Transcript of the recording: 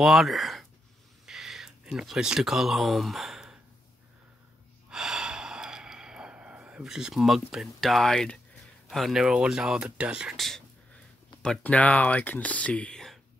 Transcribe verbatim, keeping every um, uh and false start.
Water and a place to call home. Ever since Mugman died, I never was out of the desert. But now I can see.